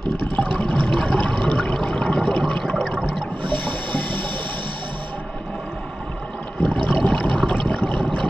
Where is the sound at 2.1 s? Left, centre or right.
Left.